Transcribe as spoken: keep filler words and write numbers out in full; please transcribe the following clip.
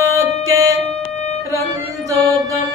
के रंजो गम।